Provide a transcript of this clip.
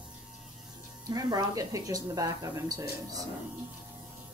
Remember, I'll get pictures in the back of him too. So.